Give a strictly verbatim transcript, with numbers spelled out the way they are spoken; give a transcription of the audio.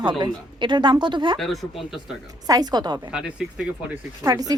হবে। এটার দাম কত ভাইয়া? তেরোশো পঞ্চাশ টাকা। সাইজ কত হবে? থার্টি সিক্স থেকে forty six. Thirty.